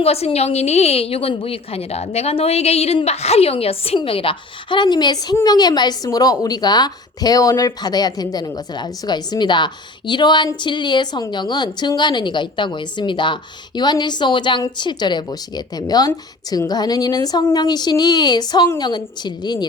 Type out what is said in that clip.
것은 영이니 육은 무익하니라. 내가 너에게 이른 말이 영이여 생명이라. 하나님의 생명의 말씀으로 우리가 대언을 받아야 된다는 것을 알 수가 있습니다. 이러한 진리의 성령은 증거하는 이가 있다고 했습니다. 요한일서 5장 7절에 보시게 되면 증거하는 이는 성령이시니 성령은 진리니라.